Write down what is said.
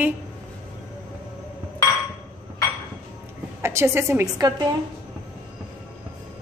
अच्छे से इसे मिक्स करते हैं।